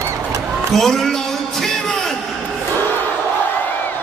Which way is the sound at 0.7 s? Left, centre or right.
Centre.